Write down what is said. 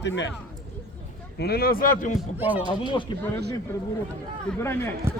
М'яч. Ну не назад йому попало, а в ножки перед ним, перед воротами. Підбирай м'яч.